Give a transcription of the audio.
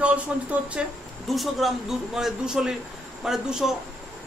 জল সঞ্চিত হচ্ছে? 200 গ্রাম, মানে 200 মানে 200।